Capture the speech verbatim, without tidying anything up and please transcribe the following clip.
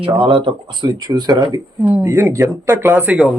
చాలా తక్కువ. అసలు ఇది చూసారా? అది డిజైన్ ఎంత క్లాసీగా.